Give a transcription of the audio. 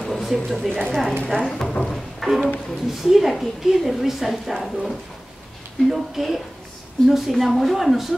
Conceptos de la carta, pero quisiera que quede resaltado lo que nos enamoró a nosotros.